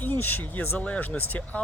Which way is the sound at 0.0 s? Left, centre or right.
Left.